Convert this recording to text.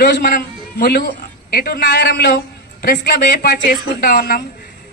ఈరోజు మనం ములుగు ఏటూరు నాగారంలో press club ఏర్పాటు చేసుకుంటా ఉన్నాం.